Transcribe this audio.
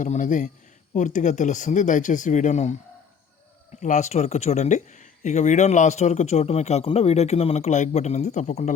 అనేది పూర్తిగా తెలుస్తుంది. దయచేసి వీడియోను లాస్ట్ వరకు చూడండి. ఇక వీడియోను లాస్ట్ వరకు చూడటమే కాకుండా వీడియో కింద మనకు లైక్ బటన్ ఉంది, తప్పకుండా.